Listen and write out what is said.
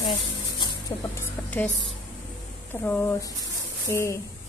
Wes, pedes-pedes. Terus iki.